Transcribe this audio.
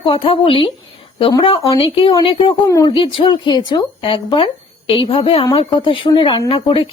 কথা বলি, তোমরা অনেকেই অনেক রকম মুরগির ঝোল খেয়েছো, একবার এইভাবে আমার কথা শুনে রান্না করে।